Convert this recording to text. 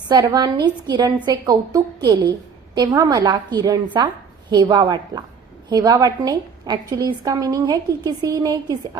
सर्वांनीच किरणचे कौतुक केले तेव्हा मला किरणचा हेवा वाटला. हेवा वाटणे, एक्चुअली इसका मीनिंग है कि किसी ने किसी